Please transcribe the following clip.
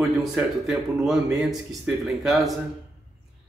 De um certo tempo, Luan Mendes, que esteve lá em casa.